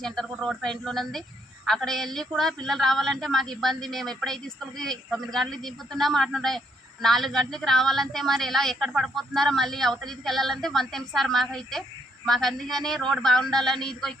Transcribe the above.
Centre కూడా road పాయింట్లోనే ఉంది. అక్కడ వెళ్ళి కూడా పిల్లలు రావాలంటే మాకు ఇబ్బంది. మేము ఎప్పుడైతే స్కూల్కి 9 గంటలకి దింపుతున్నామో అటు నుండి 4 గంటలకి రావాలంటే మరి ఎలా ఎక్కడ పడిపోతున్నారో, మళ్ళీ అవతలికి వెళ్ళాలంటే వంతెం సార్ మాకైతే. మాకు అందుకనే రోడ్ బాగుండాలని ఇదిగో.